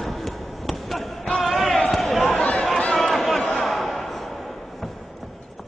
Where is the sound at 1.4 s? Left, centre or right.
Centre.